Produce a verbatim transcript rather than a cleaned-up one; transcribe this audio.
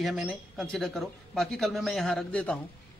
है मैंने, कंसिडर करो। बाकी कलमें मैं यहाँ रख देता हूँ।